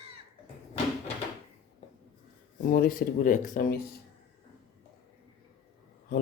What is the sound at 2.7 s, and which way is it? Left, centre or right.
Speech, left.